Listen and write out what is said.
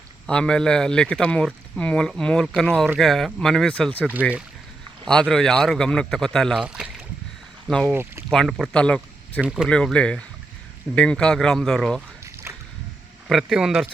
ಆಮೇಲೆ ಲಿಖಿತ ಮೂಲಕನೂ ಅವ್ರಿಗೆ ಮನವಿ ಸಲ್ಲಿಸಿದ್ವಿ. ಆದರೂ ಯಾರೂ ಗಮನಕ್ಕೆ ತಗೋತಾ ಇಲ್ಲ. ನಾವು ಪಾಂಡವಪುರ ತಾಲೂಕು ಚಿನಕುರಳಿ ಹೋಬಳಿ ಡಿಂಕಾ ಗ್ರಾಮದವರು. ಪ್ರತಿ ಒಂದು ವರ್ಷ.